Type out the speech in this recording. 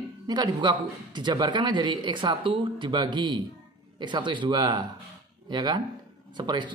Ini kalau dibuka, dijabarkan kan jadi X1 dibagi X1 X2, ya kan? Seper